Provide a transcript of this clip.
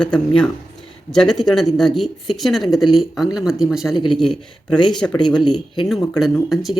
ತಾರತಮ್ಯ. ಜಾಗತೀಕರಣದಿಂದಾಗಿ ಶಿಕ್ಷಣ ರಂಗದಲ್ಲಿ ಆಂಗ್ಲ ಮಾಧ್ಯಮ ಶಾಲೆಗಳಿಗೆ ಪ್ರವೇಶ ಪಡೆಯುವಲ್ಲಿ ಹೆಣ್ಣು ಮಕ್ಕಳನ್ನು ಅಂಚಿಗೆ.